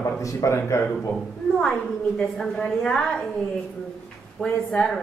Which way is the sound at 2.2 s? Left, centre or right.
Centre.